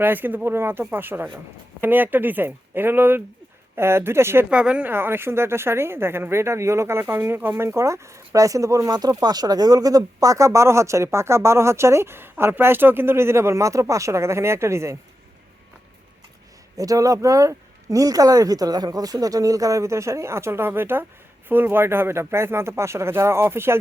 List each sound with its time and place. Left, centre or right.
0.0 s speech: right
4.4 s a woman's voice: centre
4.9 s speech: right
16.7 s speech: right